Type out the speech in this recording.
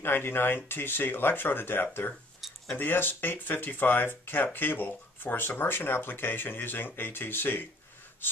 99TC electrode adapter and the S855 cap cable for a submersion application using ATC.